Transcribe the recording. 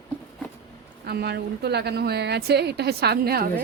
আমার উল্টো লাগানো হয়ে গেছে, এটা সামনে হবে।